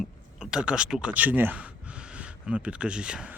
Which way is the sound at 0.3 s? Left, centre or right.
Centre.